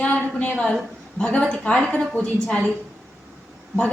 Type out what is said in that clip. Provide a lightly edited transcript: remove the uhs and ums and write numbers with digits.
చేయాలనుకునేవారు భగవతి కాళికను పూజించాలి.